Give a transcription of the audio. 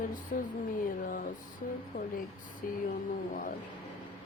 Hırsız Mirası koleksiyonu var.